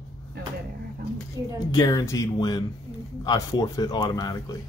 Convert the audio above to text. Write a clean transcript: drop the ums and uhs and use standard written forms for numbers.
Oh, there they are. I found them. You're done. Guaranteed win. I forfeit automatically.